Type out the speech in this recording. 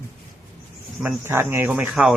มันชาร์จไงก็ไม่เข้า